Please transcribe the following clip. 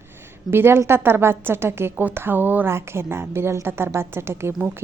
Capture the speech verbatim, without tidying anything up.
বিড়ালটা তার বাচ্চাটাকে কোথাও রাখে না, বিড়ালটা তার বাচ্চাটাকে মুখে।